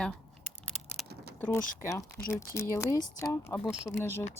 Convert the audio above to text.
Трошки жовтіє листя, або щоб не жовтіє.